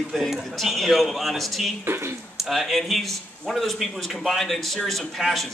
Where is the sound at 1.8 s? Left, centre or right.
Right.